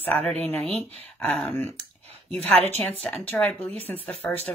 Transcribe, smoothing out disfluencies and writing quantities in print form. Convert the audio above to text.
Saturday night. You've had a chance to enter, I believe, since the 1st of